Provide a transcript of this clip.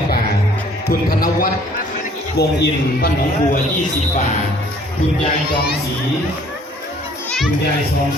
บาท คุณธนวัฒน์ วงอินบ้านหนองบัว20 บาท คุณยายจอมศรี คุณยายซอง